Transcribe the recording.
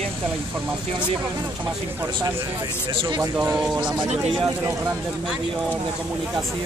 La información libre es mucho más importante cuando la mayoría de los grandes medios de comunicación.